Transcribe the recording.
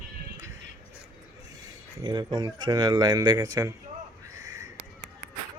এরকম ট্রেনের লাইন দেখেছেন?